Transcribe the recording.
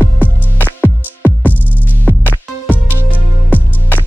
(no speech)